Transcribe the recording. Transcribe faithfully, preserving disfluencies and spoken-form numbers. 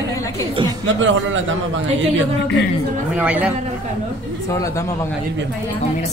No, pero solo las damas van a ir, viejo. Creo que aquí solo Vamos a bailar. Solo las damas van a ir, viejo.